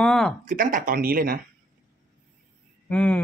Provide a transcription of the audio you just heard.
คือตั้งแต่ตอนนี้เลยนะ อืม